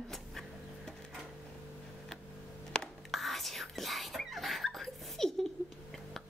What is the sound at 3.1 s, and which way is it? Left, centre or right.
Whispering, centre.